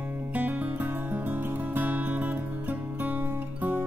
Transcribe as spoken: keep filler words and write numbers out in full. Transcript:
(no speech)